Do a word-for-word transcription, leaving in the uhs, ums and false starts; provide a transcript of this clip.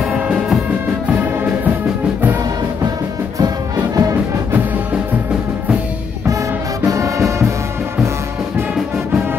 (no speech)